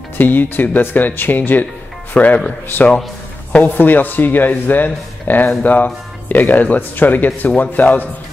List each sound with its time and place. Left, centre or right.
0.2 s speech: left